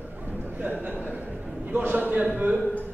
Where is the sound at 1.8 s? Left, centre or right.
Right.